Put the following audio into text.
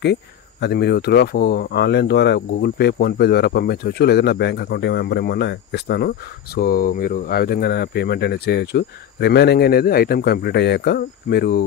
అది మీరు through of online ద్వారా గూగుల్ పే, ఫోన్పే ద్వారా పంపించవచ్చు, లేదా నా bank account number ఏమన్నా ఇస్తాను. సో మీరు ఆ విధంగా పేమెంట్ అనేది చేయొచ్చు. రిమైనింగ్ అనేది ఐటెం కంప్లీట్ అయ్యాక మీరు.